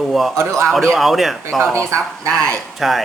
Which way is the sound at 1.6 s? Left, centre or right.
Right.